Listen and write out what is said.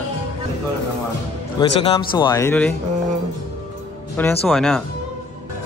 เฮ้ยเสื้อกล้ามสวยดูดิ ตัวนี้สวยเนี่ย